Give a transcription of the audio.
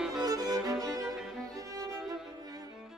(no speech)